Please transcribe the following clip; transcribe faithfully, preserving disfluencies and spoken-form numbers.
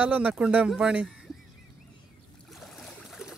लो ना कुंडे में पानी।